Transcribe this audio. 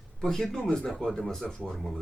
Похідну ми знаходимо за формулою.